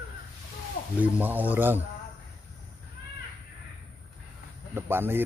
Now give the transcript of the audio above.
5 orang. Depan.